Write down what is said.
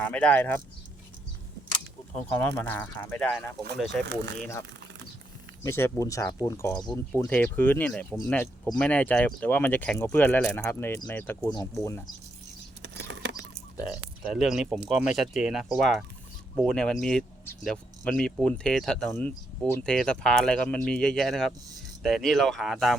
าไม่ได้นะครับ ปูนทนความร้อนมันหาไม่ได้นะ ผมก็เลยใช้ปูนนี้นะครับ ไม่ใช่ปูนฉาบปูนก่อปูนเทพื้นนี่แหละผมไม่แน่ใจ แต่ว่ามันจะแข็งกว่าเพื่อนแล้วแหละนะครับ ในตระกูลของปูนนะ แต่เรื่องนี้ผมก็ไม่ชัดเจนนะ เพราะว่าปูนเนี่ยมันมีเดี๋ยวมันมีปูนเทถนนปูนเทสะพานอะไรก็มันมีเยอะแยะนะครับ แต่นี่เราหาตาม